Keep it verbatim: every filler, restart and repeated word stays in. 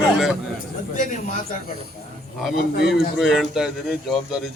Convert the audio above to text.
ಆಮೇಲೆ ನೀವಿಬ್ರು ಹೇಳ್ತಾ ಇದ್ದೀರಿ ಜವಾಬ್ದಾರಿ.